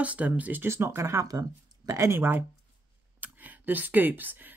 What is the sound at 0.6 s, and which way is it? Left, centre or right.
Speech, right.